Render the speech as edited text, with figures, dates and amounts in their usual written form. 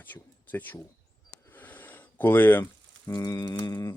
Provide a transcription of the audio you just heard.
Це чув. Коли